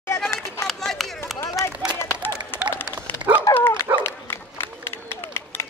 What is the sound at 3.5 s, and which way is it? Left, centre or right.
Dog, left.